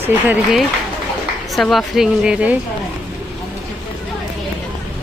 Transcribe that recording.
इधर है सब ऑफरिंग दे रहे।